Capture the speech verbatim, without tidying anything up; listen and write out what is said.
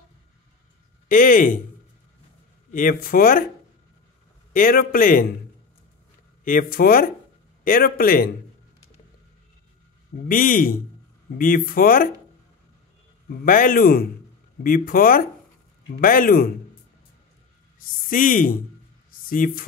A, A for aeroplane, A for aeroplane. B, B for balloon, B for balloon. C, C.